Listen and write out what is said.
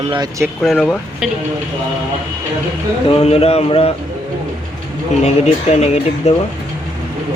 আমরা চেক করে নেব। তো বন্ধুরা, আমরা নেগেটিভটা নেগেটিভ দেবো।